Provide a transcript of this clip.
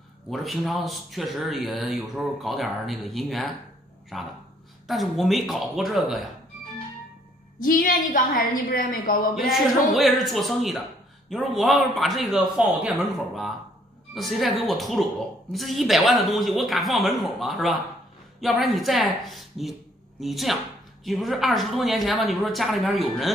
我这平常确实也有时候搞点儿那个银元啥的，但是我没搞过这个呀。银元你刚开始你不是也没搞过？因为确实我也是做生意的。你说我要是把这个放我店门口吧，那谁再给我偷走了？你这100万的东西，我敢放门口吗？是吧？要不然你这样，你不是20多年前吗？你不是说家里面有人。